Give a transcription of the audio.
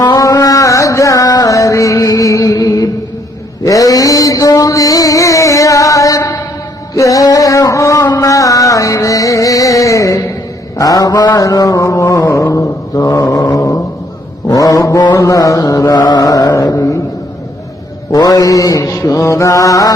গারিব, এই দুনিয়ায় কেহ নাই রে আমার মতো অবলারারি। ওই সোনা।